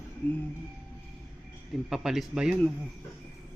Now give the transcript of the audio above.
Timpapalis ba yun? Oh?